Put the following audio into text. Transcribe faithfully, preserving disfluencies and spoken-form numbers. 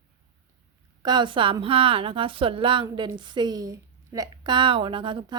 เก้าสามห้านะคะ ส่วนล่างเด่นสี่และเก้านะคะทุกท่าน